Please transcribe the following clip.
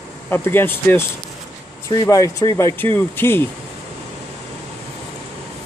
Up against this 3x3x2 T.